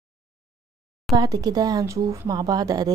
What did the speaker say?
بعد كده هنشوف مع بعض أداة.